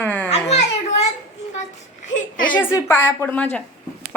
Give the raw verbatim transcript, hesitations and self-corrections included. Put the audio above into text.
अगं, माझ्या डोळ्यात यशस्वी, पाया पड माझ्या.